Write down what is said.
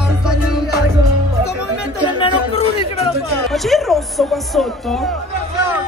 Sto movimento nemmeno Cruni ce lo fa. Ma c'è il rosso qua sotto?